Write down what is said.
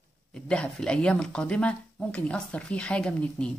الذهب في الأيام القادمة ممكن يأثر فيه حاجة من اتنين.